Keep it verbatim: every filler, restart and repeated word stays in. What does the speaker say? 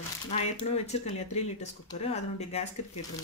நான் ஏற்கனவே வச்சுருக்கேன் இல்லையா three litres cooker, அதனுடைய கேஸ்கெட் கேட்டிருந்தேன்.